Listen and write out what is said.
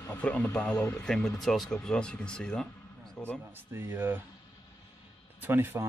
I'll put it on the Barlow that came with the telescope as well, so you can see that. Hold on. That's the 25.